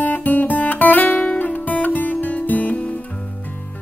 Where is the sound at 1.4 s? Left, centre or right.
Left.